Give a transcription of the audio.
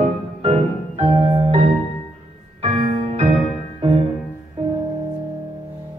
(no speech)